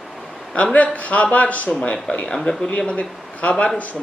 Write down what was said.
আমরা খাবার সময় পাই, আমরা বলি আমাদের খাবারও সময়।